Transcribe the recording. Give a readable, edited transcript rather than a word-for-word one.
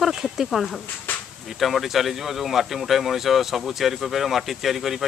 କ୍ଷତି କ'ଣ ହେବ? ଭିଟାମାଟି ଚାଲିଯିବ, ଯେଉଁ ମାଟି ମୁଠାଇ ମଣିଷ ସବୁ ତିଆରି କରିପାରିବ, ମାଟି ତିଆରି କରିପାରିବ।